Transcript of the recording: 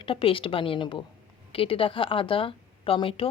একটা পেস্ট বানিয়ে নেব। কেটে রাখা আদা, টমেটো।